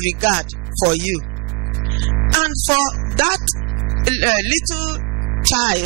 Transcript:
Regard for you. And for that little child.